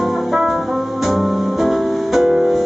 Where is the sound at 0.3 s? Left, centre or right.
Centre.